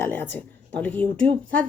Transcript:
আছে। তাহলে কি ইউটিউব?